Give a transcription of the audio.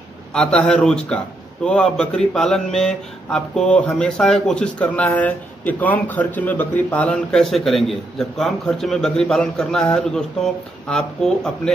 आता है रोज का। तो आप बकरी पालन में आपको हमेशा ये कोशिश करना है कि कम खर्च में बकरी पालन कैसे करेंगे। जब कम खर्च में बकरी पालन करना है तो दोस्तों आपको अपने